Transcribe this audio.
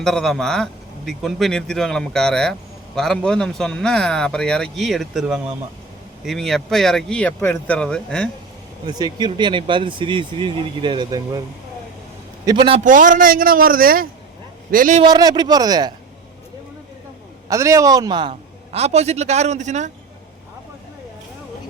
வந்துடுறதாமா. இப்படி கொண்டு போய் நிறுத்திடுவாங்க நம்ம காரை. வரும்போது நம்ம சொன்னோம்னா அப்புறம் இறக்கி எடுத்து தருவாங்களாமா. இவங்க எப்போ இறக்கி எப்போ எடுத்துறது? இந்த செக்யூரிட்டி என்னை பார்த்துட்டு சிரி சிரி சிரிக்கிறாரு. அதாங்க பாருங்க. இப்போ நான் போகிறேன்னா எங்கண்ணா போகிறது? வெளியே போகிறேன்னா எப்படி போகிறது? அதுலேயே போகணுமா? ஆப்போசிட்டில் கார் வந்துச்சுன்னா?